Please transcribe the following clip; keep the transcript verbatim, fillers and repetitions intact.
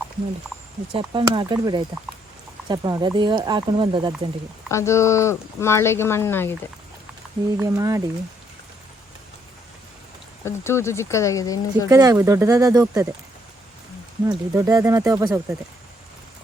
ನೋಡಿ, ಈ ಚಪ್ಪಲ್ ಮಾಡ್ಕೊಂಡು ಬಿಡಿ ಆಯ್ತಾ? ಚಪ್ಪಲ್ ಮಾಡಿ ಅದು ಈಗ ಹಾಕೊಂಡು ಬಂದದ್ದು ಅರ್ಜೆಂಟಿಗೆ. ಅದು ಮಳೆಗೆ ಮಣ್ಣಾಗಿದೆ. ಹೀಗೆ ಮಾಡಿ. ಅದು ತೂತು ಚಿಕ್ಕದಾಗಿದೆ ಇನ್ನು. ಚಿಕ್ಕದೇ ಆಗ್ಬೇಕು, ದೊಡ್ಡದಾದ ಅದು ಹೋಗ್ತದೆ ನೋಡಿ. ದೊಡ್ಡದಾದ ಮತ್ತೆ ವಾಪಸ್ ಹೋಗ್ತದೆ.